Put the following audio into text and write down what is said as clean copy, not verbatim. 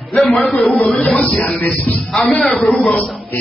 Le mɔ eko ewu gɔ. Moi, c'est un esprit. Amina eko ewu gɔ.